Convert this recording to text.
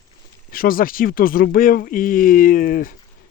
Що захотів, то зробив і.